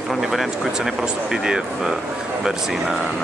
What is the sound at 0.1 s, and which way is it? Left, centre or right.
Speech, centre.